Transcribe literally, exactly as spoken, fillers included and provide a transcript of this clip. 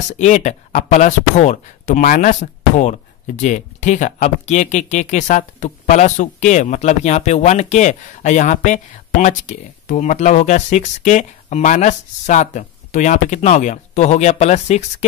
Eight और plus four तो minus four जे, ठीक है। अब के के के के साथ तो प्लस के मतलब यहाँ पे वन के और यहाँ पे पाँच के, तो मतलब हो गया सिक्स के माइनस सात, तो यहाँ पे कितना हो गया, तो हो गया प्लस सिक्स के।